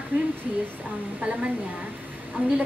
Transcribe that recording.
Cream cheese ang palaman niya. Ang nilagay